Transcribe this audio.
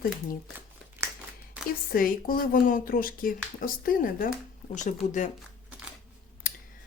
Гніт. І все. І коли воно трошки остине, да, вже буде.